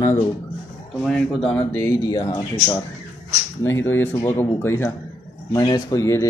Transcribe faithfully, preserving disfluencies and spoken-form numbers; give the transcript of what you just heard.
दो, तो मैंने इनको दाना दे ही दिया आखिरकार, नहीं तो ये सुबह का भूखा ही था। मैंने इसको ये दे।